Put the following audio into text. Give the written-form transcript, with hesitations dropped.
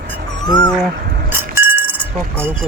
તો કોક કરવું.